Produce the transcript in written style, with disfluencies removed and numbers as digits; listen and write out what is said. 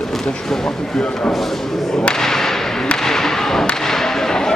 Das Sport.